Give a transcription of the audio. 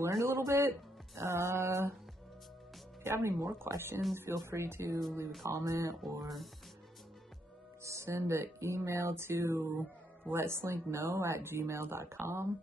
Learned a little bit. If you have any more questions, feel free to leave a comment or send an email to letslinkknow@gmail.com.